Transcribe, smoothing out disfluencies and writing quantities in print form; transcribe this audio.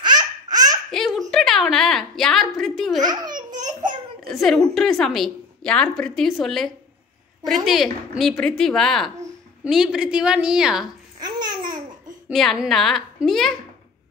ஏய் விட்டுடா அவனை. யார் பிரித்திவு? சரி விட்டுரு சாமி. யார் பிரித்திவு சொல்லு. பிரித்தி, நீ பிரித்திவா? நீ பிரித்திவா? நீயா? நீ அண்ணா? நீயா?